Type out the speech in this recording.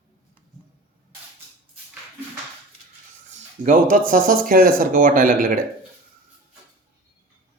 गवतात ससाच खेळल्यासारखं वाटायला लागलं गड्या.